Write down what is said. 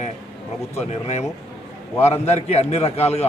ప్రభుత్వ నిర్ణయము. వారందరికీ అన్ని రకాలుగా.